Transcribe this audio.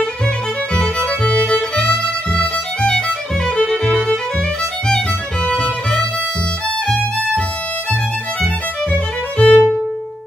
(no speech)